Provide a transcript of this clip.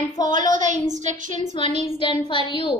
And follow the instructions. One is done for you.